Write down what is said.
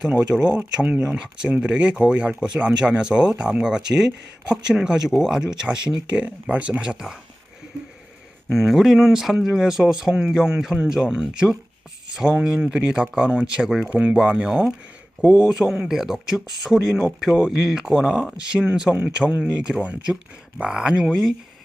어조로 청년 학생들에게 거의할 것을 암시하면서 다음과 같이 확신을 가지고 아주 자신 있게 말씀하셨다. 우리는 산중에서 성경 현전, 즉 성인들이 닦아놓은 책을 공부하며 고송대독, 즉 소리 높여 읽거나 심성정리기론, 즉 만유의